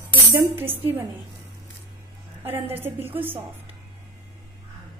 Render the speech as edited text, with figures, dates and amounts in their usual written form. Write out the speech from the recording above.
एकदम क्रिस्पी बने और अंदर से बिल्कुल सॉफ्ट।